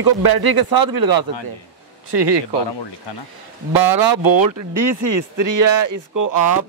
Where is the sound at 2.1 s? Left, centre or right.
Right.